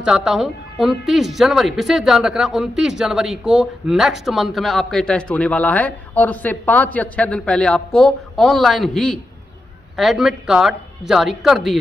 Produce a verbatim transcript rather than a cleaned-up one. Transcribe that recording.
चाहता हूं उनतीस जनवरी, विशेष ध्यान रखना, उनतीस जनवरी को नेक्स्ट मंथ में आपका ये टेस्ट होने वाला है और उससे पांच या छह दिन पहले आपको ऑनलाइन ही एडमिट कार्ड जारी कर दिए।